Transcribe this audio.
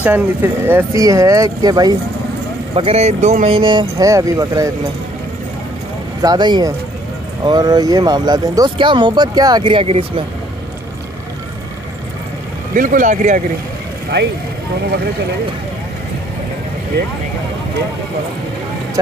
ऐसी है कि भाई बकरा ईद 2 महीने हैं अभी, बकरा ईद में ज़्यादा ही हैं और ये मामला हैं। दोस्त क्या मोहब्बत क्या आखिरी आखिरी इसमें, बिल्कुल आखिरी आखिरी। भाई दोनों बकरे चले गए।